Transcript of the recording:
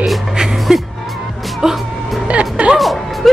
Oh. Whoa!